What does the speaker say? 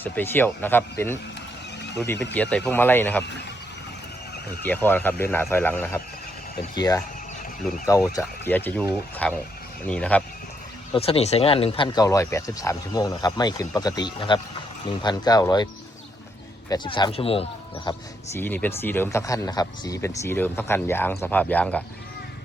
Special นะครับ เป็น ดูดีเป็นเกียร์ไต่พวงมาลัยนะครับ เป็นเกียร์ข้อนะครับเดินหน้าถอยหลังนะครับ เป็นเกียร์ รุ่นเก่าจะเกียร์จะอยู่ข้างนี่นะครับ รถสนิทใช้งาน 1,983 ชั่วโมงนะครับ ไม่ขึ้นปกตินะครับ 1,983 ชั่วโมงนะครับ สีนี่เป็นสีเดิมทั้งคันนะครับ สีเป็นสีเดิมทั้งคันยางสภาพยางกับ